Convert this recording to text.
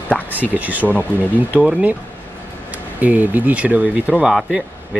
Taxi che ci sono qui nei dintorni e vi dice dove vi trovate.